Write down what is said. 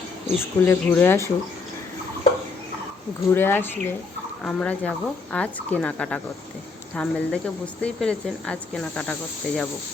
স্কুলে ঘুরে আসুক। ঘুরে আসলে আমরা যাব আজ কেনাকাটা করতে। থাম্বনেল দেখে বুঝতেই পেরেছেন আজ কেনাকাটা করতে যাব।